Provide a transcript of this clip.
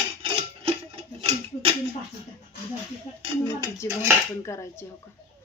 मेथीची भाजी पण करायची हो का.